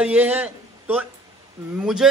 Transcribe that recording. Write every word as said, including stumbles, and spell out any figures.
ये है तो मुझे।